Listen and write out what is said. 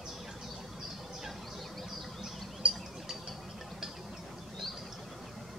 (no speech)